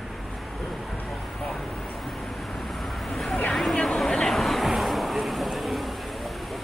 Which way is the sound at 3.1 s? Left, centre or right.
Centre.